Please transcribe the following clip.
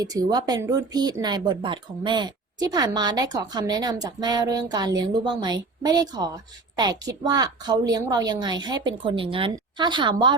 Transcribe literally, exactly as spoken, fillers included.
ถือว่าเป็นรุ่นพี่ในบทบาทของแม่ ที่ผ่านมาได้ขอคำแนะนำจากแม่เรื่องการเลี้ยงลูกบ้างไหม ไม่ได้ขอ แต่คิดว่าเขาเลี้ยงเรายังไงให้เป็นคนอย่างนั้น ถ้าถามว่า